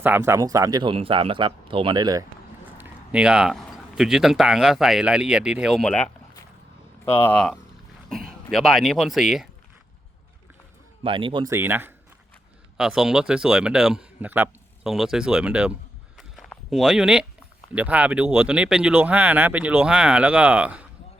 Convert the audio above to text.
33637613นะครับ โทรมาได้เลย นี่ก็จุดยึดต่างๆ ก็ใส่รายละเอียด detail หมดแล้ว ก็ เดี๋ยวบ่ายนี้พ่นสี บ่ายนี้พ่นสีนะก็ทรงรถสวยๆเหมือนเดิมนะครับทรงรถสวยๆเหมือนเดิม หัวอยู่นี่ เดี๋ยวพาไปดูหัวตัวนี้เป็นยูโร5นะ เป็นยูโร5แล้วก็